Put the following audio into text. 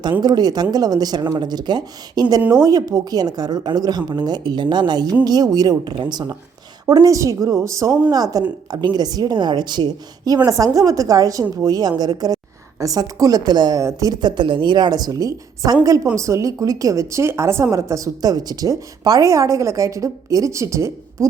தங்களை வந்து சரணம் அடைஞ்சிருக்கேன். இந்த நோயை போக்கி எனக்கு அனுகிரகம் பண்ணுங்கள், இல்லைன்னா நான் இங்கேயே உயிரை விட்டுறேன்னு சொன்னான். உடனே ஸ்ரீ குரு சோம்நாதன் அப்படிங்கிற சீடனை அழைச்சி இவனை சங்கமத்துக்கு அழைச்சின்னு போய் அங்கே இருக்கிற சத்குலத்தில் தீர்த்தத்தில் நீராட சொல்லி சங்கல்பம் சொல்லி குளிக்க வச்சு அரச மரத்தை சுத்த வச்சுட்டு பழைய ஆடைகளை கட்டிட்டு எரிச்சிட்டு